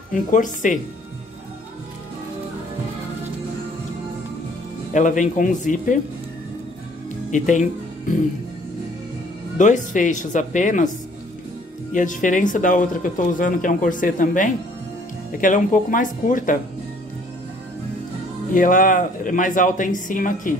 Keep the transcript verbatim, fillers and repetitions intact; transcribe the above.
Um corset. Ela vem com um zíper e tem dois fechos apenas. E a diferença da outra que eu tô usando, que é um corset também, é que ela é um pouco mais curta e ela é mais alta em cima aqui.